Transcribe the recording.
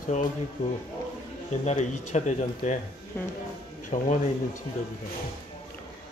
저기 그 옛날에 2차 대전 때 병원에 있는 침대들 같아.